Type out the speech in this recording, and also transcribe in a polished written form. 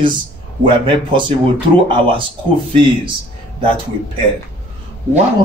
Were made possible through our school fees that we paid. One.